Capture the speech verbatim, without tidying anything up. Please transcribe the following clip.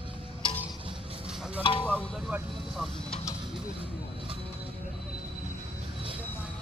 उधारी वाटली.